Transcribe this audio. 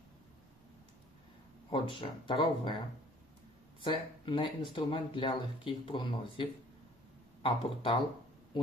Отже, Таро В – це не інструмент для легких прогнозів, а портал.